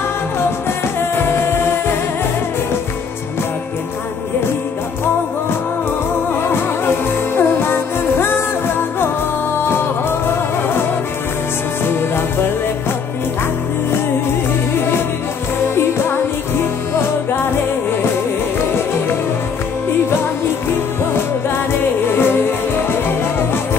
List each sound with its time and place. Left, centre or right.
1.1 s music: left
6.4 s music: left
15.7 s music: left
22.1 s music: left